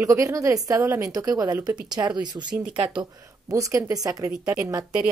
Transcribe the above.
El gobierno del estado lamentó que Guadalupe Pichardo y su sindicato busquen desacreditar en materia.